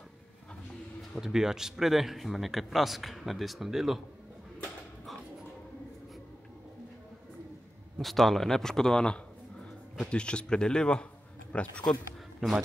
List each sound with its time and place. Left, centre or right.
1.2 s a man's voice: centre
8.0 s a man's voice: centre
12.4 s a man's voice: centre